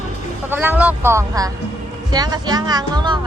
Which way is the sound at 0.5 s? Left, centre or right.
Centre.